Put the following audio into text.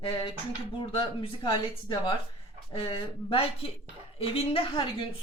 Çünkü burada müzik aleti de var. Belki evinde her gün.